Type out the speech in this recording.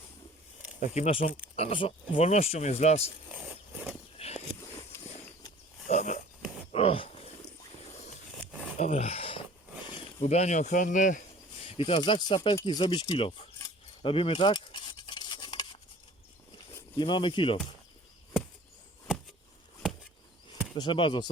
Takim naszą wolnością jest las. Dobra. Dobra. Ubranie ochronne. I teraz tak z saperki zrobić kilof. Robimy tak. I mamy kilof. Proszę bardzo.